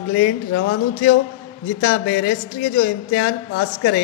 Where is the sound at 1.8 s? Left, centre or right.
Left.